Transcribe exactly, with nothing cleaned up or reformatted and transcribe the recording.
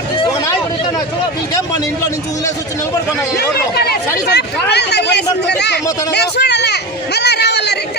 ఒక నాయకుడు ఇట్లా నాకు వీళ్ళకేం పని? ఇంట్లో నుంచి వదిలేసి వచ్చి నిలబడుకున్నారు ఈ రోడ్లో. కనీసం కాలు కింద పడి మరి తొక్కించుకొని పోతున్నారు. మేము చూడాలా, మళ్ళా రావాలా.